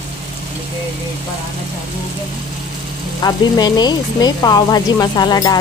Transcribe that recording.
अभी मैंने इसमें पाव भाजी मसाला डाल।